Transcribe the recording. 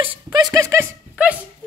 Koş koş koş koş.